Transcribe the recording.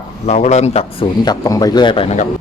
เราก็เริ่มจากศูนย์จากตรงไปเรื่อยไปนะครับ